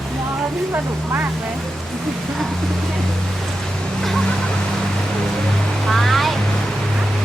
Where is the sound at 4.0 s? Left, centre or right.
Centre.